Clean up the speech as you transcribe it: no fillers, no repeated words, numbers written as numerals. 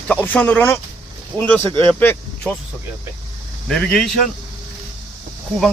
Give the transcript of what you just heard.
자, 옵션으로는 운전석 에어백, 조수석 에어백, 내비게이션, 후방.